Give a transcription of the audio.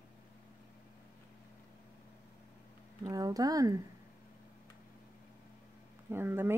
Well done. And the